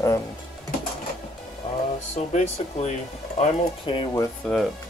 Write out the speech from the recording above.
And so basically, I'm okay with it.